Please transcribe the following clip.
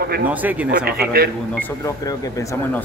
No sé quiénes se bajaron del bus, nosotros creo que pensamos en nosotros.